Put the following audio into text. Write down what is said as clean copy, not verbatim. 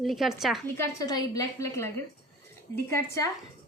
Liquor চা। Liquor চা, তাই ব্ল্যাক ব্ল্যাক লাগে। লিকার চা।